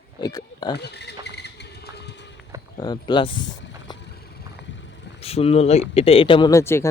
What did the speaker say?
Plus সুন্দর লাগে। এটা মনে হচ্ছে এখানে।